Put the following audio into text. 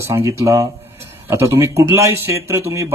सांगितला. आता तुम्ही कुठलाही क्षेत्र तुम्ही.